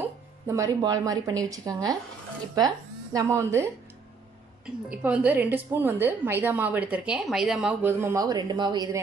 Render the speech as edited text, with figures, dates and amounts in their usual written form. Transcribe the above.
இந்த மாதிரி பால் மாதிரி பண்ணி வச்சுக்கோங்க. இப்போ நம்ம வந்து 2 ஸ்பூன் வந்து மைதா மாவு எடுத்திருக்கேன். மைதா மாவு, கோதுமை மாவு, 2 மாவு எது.